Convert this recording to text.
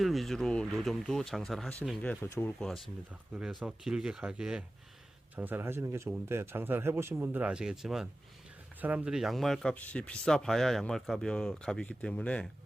위주로 노점도 장사를 하시는 게 더 좋을 것 같습니다. 그래서 길게 가게 장사를 하시는 게 좋은데, 장사를 해보신 분들은 아시겠지만 사람들이 양말값이 비싸 봐야 양말값이기 때문에.